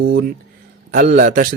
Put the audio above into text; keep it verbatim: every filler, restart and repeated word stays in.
আল্লাহ।